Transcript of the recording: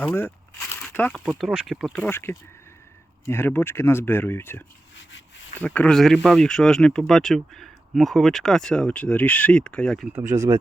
Але так, потрошки, потрошки і грибочки назбируються. Так розгрібав їх, що аж не побачив моховичка, ця рішітка, як він там вже зветься.